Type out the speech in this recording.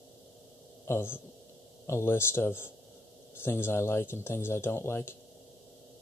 Of a list of things I like and things I don't like.